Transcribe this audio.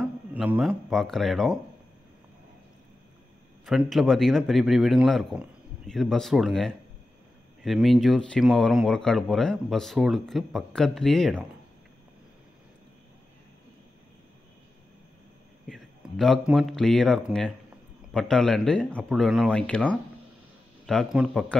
நம்ம பார்க்குற இடம். ஃப்ரண்ட்டில் பார்த்தீங்கன்னா பெரிய பெரிய வீடுங்களாம் இருக்கும். இது பஸ் ரோடுங்க. இது மீஞ்சூர், சீமாவரம், உரக்காடு போகிற பஸ் ரோடுக்கு பக்கத்துலேயே இடம். இது டாக்குமெண்ட் கிளியராக இருக்குங்க. பட்டா லேண்டு அப்படி வேணாலும் வாங்கிக்கலாம். டாக்குமெண்ட் பக்கா.